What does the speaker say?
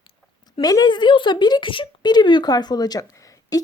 Melez diyorsa biri küçük biri büyük harf olacak.